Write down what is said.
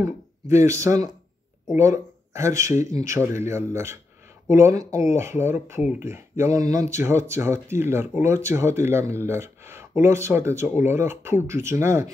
Versən, onlar hər şeyi inkar eləyərlər. Onların Allahları puldur. Yalandan cihad, cihad deyirlər. Onlar cihad eləmirlər. Onlar sadəcə olaraq pul gücünə.